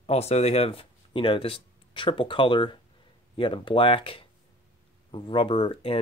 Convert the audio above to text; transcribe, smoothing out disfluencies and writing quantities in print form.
Also, they have, you know, this triple color. You got a black rubber.